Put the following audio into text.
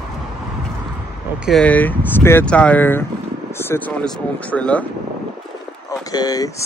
Okay, spare tire sits on its own trailer. Okay.